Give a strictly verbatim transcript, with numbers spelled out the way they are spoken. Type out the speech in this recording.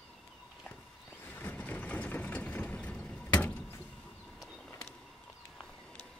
(no speech)